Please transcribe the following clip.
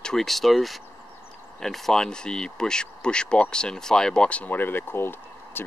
Twig stove and find the bush box and firebox and whatever they're called to